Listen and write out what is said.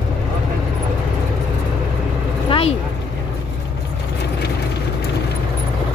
Rai.